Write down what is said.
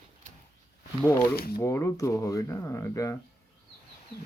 বড় বড় তো হবে না এটা।